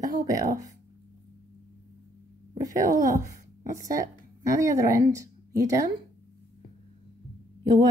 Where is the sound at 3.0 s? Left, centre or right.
Centre.